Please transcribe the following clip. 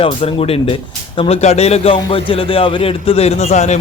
അവസരം കൂടി ഉണ്ട്. നമ്മൾ കടയിലൊക്കെ ആകുമ്പോൾ ചിലത് അവരെടുത്ത് തരുന്ന സാധനം.